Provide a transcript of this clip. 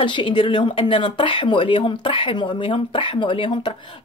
شيء نديروا لهم اننا نترحموا عليهم، نترحموا عليهم، نترحموا عليهم.